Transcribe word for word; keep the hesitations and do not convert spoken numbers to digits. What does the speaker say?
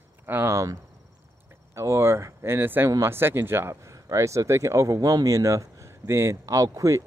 Um, or, and the same with my second job, right? So if they can overwhelm me enough, then I'll quit.